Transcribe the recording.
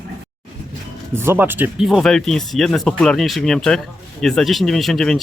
Zobaczcie, piwo Veltins, jedne z popularniejszych w Niemczech, jest za 10,99.